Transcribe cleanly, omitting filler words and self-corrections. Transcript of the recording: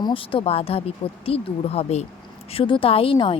সমস্ত বাধা বিপত্তি দূর হবে। শুধু তাই নয়।